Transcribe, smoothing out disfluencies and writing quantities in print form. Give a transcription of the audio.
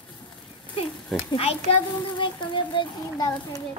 Aí todo mundo vem comer o dedinho da outra vez.